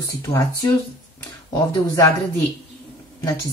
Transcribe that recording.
Situaciju. Ovde u zagradi, znači.